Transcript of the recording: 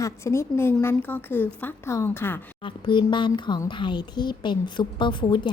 ผักชนิดหนึ่งนั่นก็คือฟักทองค่ะ ผักพื้นบ้านของไทยที่เป็น superfood.